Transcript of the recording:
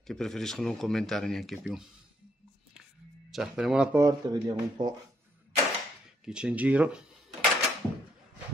Che preferisco non commentare neanche più. Cioè, apriamo la porta, vediamo un po' chi c'è in giro.